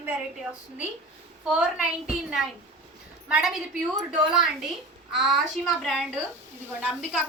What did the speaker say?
Variety వస్తుంది, 499 madam. ఇది pure డోలా అండి, ఆషిమా బ్రాండ్. ఇదిగోండి, అంబికా.